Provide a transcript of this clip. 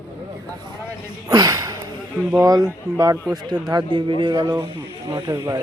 বল বার পোস্টের ধার দিয়ে বেরিয়ে গেল মাঠের বাইরে।